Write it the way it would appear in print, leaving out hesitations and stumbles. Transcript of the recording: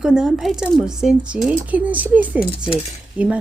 이거는 8.5cm, 키는 11cm,